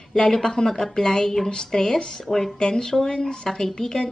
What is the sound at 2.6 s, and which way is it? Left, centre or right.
A woman's voice, left.